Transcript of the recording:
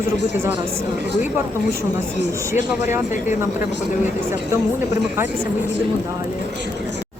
Зробити зараз вибір, тому що у нас є ще два варіанти, які нам треба подивитися. Тому не перемикайтеся, ми їдемо далі.